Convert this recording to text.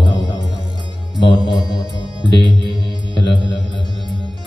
Một, đi, hello.